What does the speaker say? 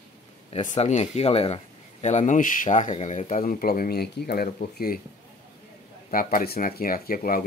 Essa linha aqui, galera, ela não encharca, galera. Tá dando um probleminha aqui, galera, porque tá aparecendo aqui acolá.